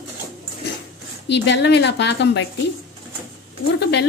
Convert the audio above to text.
ఈ బెల్లం ఇలా పాకం బట్టి ఊరిక బెల్లం.